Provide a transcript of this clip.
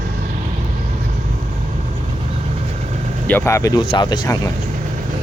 เดี๋ยวพาไปดูสาวตาช่างหน่อย